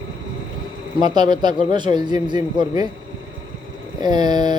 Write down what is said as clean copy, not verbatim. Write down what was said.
মাথা ব্যথা করবে, শরীর ঝিমঝিম করবে।